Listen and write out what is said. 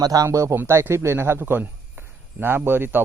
มาทางเบอร์ผมใต้คลิปเลยนะครับทุกคน นะเบอร์ติดต่อ